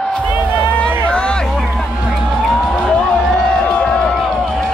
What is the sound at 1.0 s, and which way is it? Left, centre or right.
Music, left.